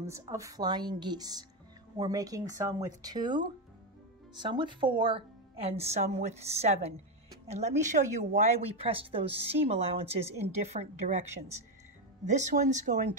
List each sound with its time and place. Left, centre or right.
0.0 s a woman's voice: centre; by 11.2 s right
12.3 s speech: right